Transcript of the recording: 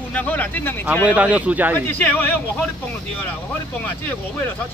阿尾当就苏家鱼。这我用外口你磅就对啦，外口你磅啊，这个5尾就。